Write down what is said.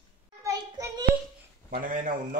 మనమైనా ఉన్న.